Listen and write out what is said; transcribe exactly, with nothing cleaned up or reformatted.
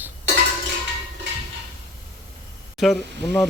Bunlar.